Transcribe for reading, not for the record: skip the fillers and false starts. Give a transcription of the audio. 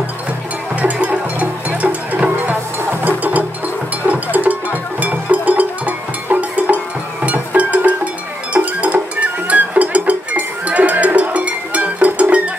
(no speech)